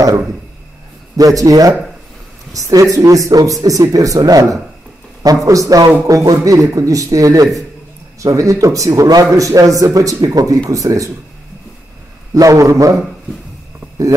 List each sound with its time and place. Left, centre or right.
1.1 s a man's voice: right
12.4 s a man's voice: right